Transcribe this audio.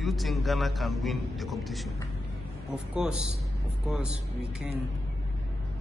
Do you think Ghana can win the competition? Of course, we can.